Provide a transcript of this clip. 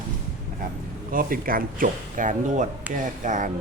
นะครับ ก็เป็นการจบการนวดแก้การ